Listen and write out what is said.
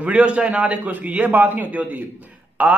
Videos चाहे ना देखो उसकी, ये बात नहीं होती।